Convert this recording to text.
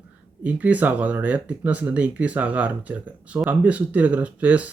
Increase ஆகும், அதனுடைய திக்னஸ்லேருந்து increase ஆக ஆரம்பிச்சிருக்கு. ஸோ கம்பியை சுற்றி இருக்கிற ஸ்பேஸ்.